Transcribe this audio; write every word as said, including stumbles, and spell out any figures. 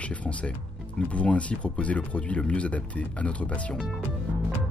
Français. Nous pouvons ainsi proposer le produit le mieux adapté à notre patient.